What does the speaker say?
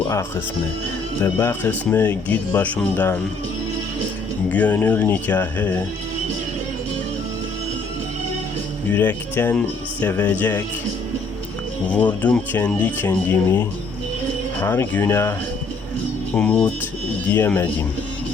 A kısmı ve B kısmı Git Başımdan, Gönül Nikahı, Yürekten Sevecek, Vurdum Kendi Kendimi, Har Günah, Umut Diyemedim.